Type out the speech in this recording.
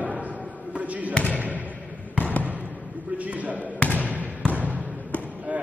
Più precisa. Più precisa.